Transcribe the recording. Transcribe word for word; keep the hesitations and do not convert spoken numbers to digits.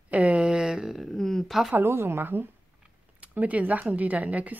äh, ein paar Verlosungen machen mit den Sachen, die da in der Kiste